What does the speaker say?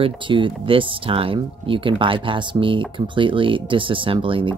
To this time, you can bypass me completely disassembling the